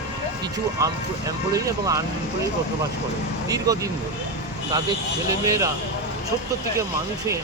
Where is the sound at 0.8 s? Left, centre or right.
Centre.